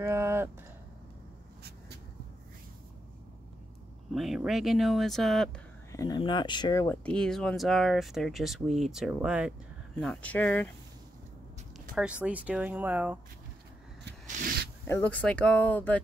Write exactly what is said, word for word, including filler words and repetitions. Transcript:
Up. My oregano is up, and I'm not sure what these ones are, if they're just weeds or what. I'm not sure. Parsley's doing well. It looks like all the